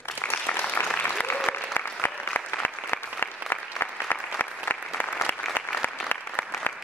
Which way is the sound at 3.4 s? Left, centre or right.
Right.